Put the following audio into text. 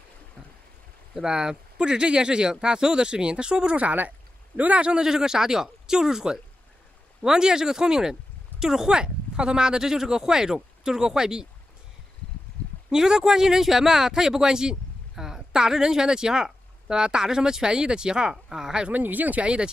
啊，对吧？不止这件事情，他所有的视频他说不出啥来。刘大圣呢就是个傻屌，就是蠢。王健是个聪明人，就是坏，操他妈的，这就是个坏种，就是个坏逼。你说他关心人权吧，他也不关心啊，打着人权的旗号，对吧？打着什么权益的旗号啊，还有什么女性权益的旗。